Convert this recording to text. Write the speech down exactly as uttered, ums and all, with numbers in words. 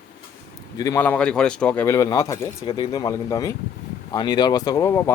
যদি মাল আমার কাছে ঘরে স্টক অ্যাভেলেবেল না থাকে, সেক্ষেত্রে কিন্তু মাল কিন্তু আমি আনিয়ে দেওয়ার ব্যবস্থা করবো বা।